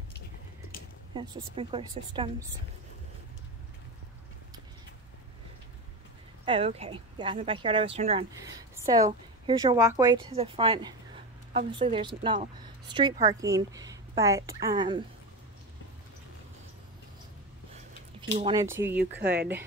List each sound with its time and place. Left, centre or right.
1.1 s a woman's voice: centre
6.4 s a woman's voice: centre
18.4 s a woman's voice: centre
18.9 s speech: right